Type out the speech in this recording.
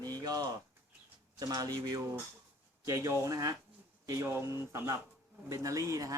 นี้ก็ จะมารีวิวเกียร์โยงนะฮะ เกียร์โยงสำหรับเบนนารี่นะฮะ